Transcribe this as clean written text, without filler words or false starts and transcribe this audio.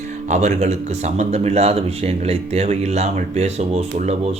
அவர்களுக்கு சம்பந்தமில்லாத விஷயங்களை தேவையில்லாமல் பேசவோ சொல்லவோ.